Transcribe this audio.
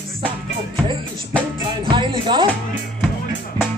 Sagt, okay, ich bin kein Heiliger.